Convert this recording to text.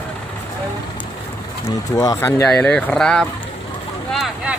มีทัวร์คันใหญ่เลยครับ